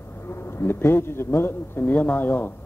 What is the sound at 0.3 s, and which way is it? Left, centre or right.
Speech, left.